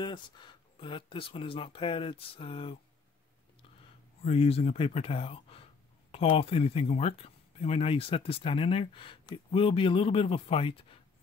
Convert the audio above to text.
This, but this one is not padded, so we're using a paper towel. Cloth, anything can work. Anyway, now you set this down in there. It will be a little bit of a fight.